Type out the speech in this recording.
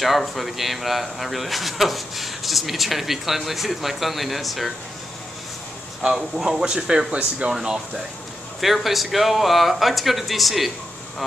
Shower before the game, but I really don't know. It's just me trying to be cleanly, my cleanliness. Or What's your favorite place to go on an off day? Favorite place to go? I like to go to DC.